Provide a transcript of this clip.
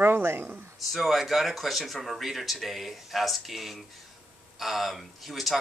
Rolling. So I got a question from a reader today asking, he was talking